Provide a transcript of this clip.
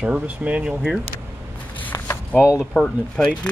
Service manual here. All the pertinent pages.